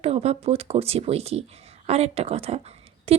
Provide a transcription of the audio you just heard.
একটা অভাব বোধ করছি বই কি। আর একটা কথা।